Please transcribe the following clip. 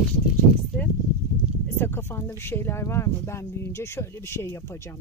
Değiştireceksin? Mesela kafanda bir şeyler var mı? Ben büyüyünce şöyle bir şey yapacağım.